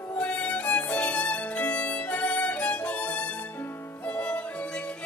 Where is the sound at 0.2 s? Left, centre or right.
Left.